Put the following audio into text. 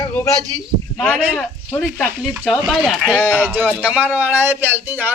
ગોગળાજી. મારે થોડી તકલીફ છે હો ભાઈ હાથે. જો તમારા વાળા એ પહેલથી જ.